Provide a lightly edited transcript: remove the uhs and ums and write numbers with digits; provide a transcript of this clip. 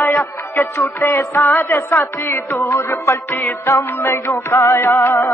के छूटे सारे साथी दूर पलटी दम में यूं काया।